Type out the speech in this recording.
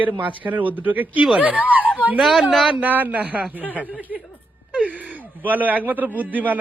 এর মাঝখানের ও দুটোকে কি বলে? না না না না, বলো, একমাত্র বুদ্ধিমান।